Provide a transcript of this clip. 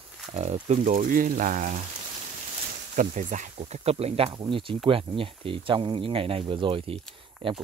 Tương đối là cần phải giải của các cấp lãnh đạo cũng như chính quyền đúng không nhỉ? Thì trong những ngày này vừa rồi thì em cũng.